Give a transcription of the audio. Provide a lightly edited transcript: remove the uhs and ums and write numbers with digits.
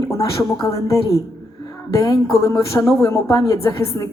У нашому календарі. День, коли ми вшановуємо пам'ять захисників.